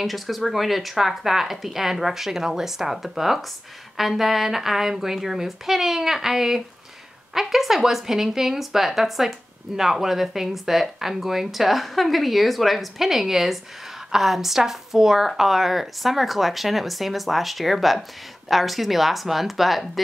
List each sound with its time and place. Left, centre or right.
0.0 s a woman's voice: centre